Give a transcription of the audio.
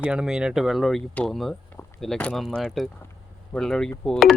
മെയിനായിട്ട് വെള്ളം ഒഴുകി പോകുന്നത്. ഇതിലൊക്കെ നന്നായിട്ട് വെള്ളം ഒഴുകി പോകുന്ന.